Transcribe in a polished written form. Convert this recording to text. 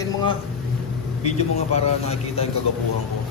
Mga video mo nga para nakikita yung kagapuhan ko.